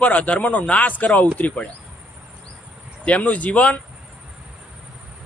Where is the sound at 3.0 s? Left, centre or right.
Left.